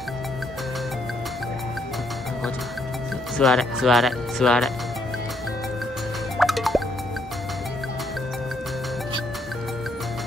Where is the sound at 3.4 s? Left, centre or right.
Centre.